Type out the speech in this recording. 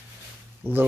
Little